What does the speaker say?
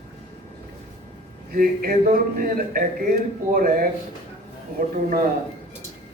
যে এ ধরনের একের পর এক ঘটনা।